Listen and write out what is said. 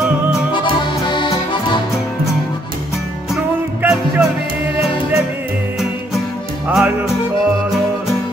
Nunca se olviden de mí. Adiós todos.